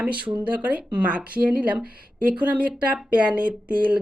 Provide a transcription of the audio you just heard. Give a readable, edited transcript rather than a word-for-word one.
আমি সুন্দর করে মাখিয়ে নিলাম। এখন আমি একটা প্যানে তেল।